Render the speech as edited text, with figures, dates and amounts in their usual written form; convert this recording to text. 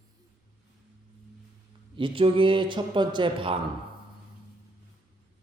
이쪽이 첫 번째 방.